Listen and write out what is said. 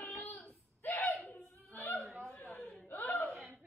Stings!